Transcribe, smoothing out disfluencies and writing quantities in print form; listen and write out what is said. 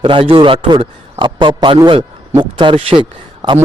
Raju Rathod, Appa Panwal, Mukhtar Shaikh.